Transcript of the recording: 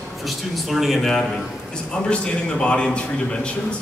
For students learning anatomy is understanding the body in three dimensions.